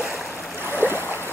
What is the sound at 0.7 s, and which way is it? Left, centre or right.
Boat, right.